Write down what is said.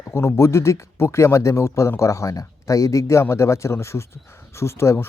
কোনো বৈদ্যুতিক প্রক্রিয়ার মাধ্যমে উৎপাদন করা হয় না। তাই এদিক দিয়ে আমাদের বাচ্চারা অনেক সুস্থ সুস্থ এবং।